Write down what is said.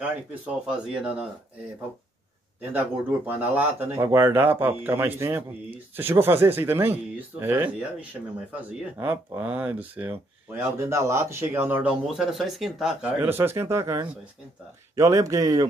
Carne que o pessoal fazia dentro da gordura, põe na lata, né? Pra guardar, pra ficar mais tempo. Isso. Você chegou a fazer isso aí também? Isso, fazia. Ixi, minha mãe fazia. Rapaz do céu. Ponhava dentro da lata, chegava na hora do almoço, era só esquentar a carne. Era só esquentar a carne. Só esquentar. Eu lembro que